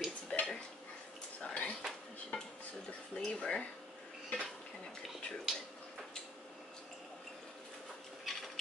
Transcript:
It's better. Sorry. So the flavor kind of get through it.